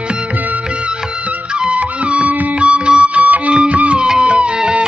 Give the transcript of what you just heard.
(no speech)